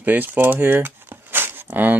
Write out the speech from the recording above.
Baseball here.